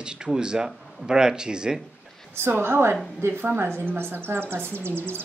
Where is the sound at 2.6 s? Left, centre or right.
Right.